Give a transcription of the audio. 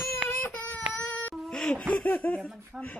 เดี๋ยวมันข้าม